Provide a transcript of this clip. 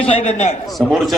साई धन्यवाद. समोरच्या.